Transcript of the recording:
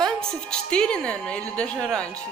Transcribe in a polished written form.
Просыпаемся в 4, наверное, или даже раньше.